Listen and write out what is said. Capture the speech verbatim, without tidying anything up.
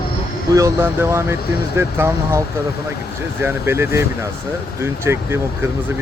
Bu yoldan devam ettiğimizde Town Hall tarafına gideceğiz. Yani belediye binası. Dün çektiğim o kırmızı.